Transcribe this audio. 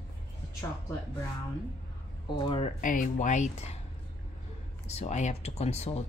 A chocolate brown or a white. So I have to consult.